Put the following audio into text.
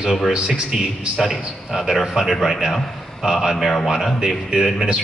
Over 60 studies that are funded right now on marijuana. The administration.